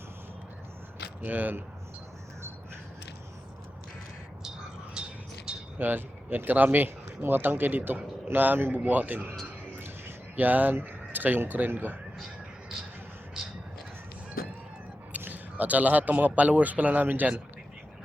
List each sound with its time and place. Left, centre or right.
1.3 s speech: right
5.0 s a sound: centre
5.8 s speech: right
8.7 s speech: right
10.3 s speech: right
10.8 s a sound: right
11.4 s speech: right
15.2 s speech: right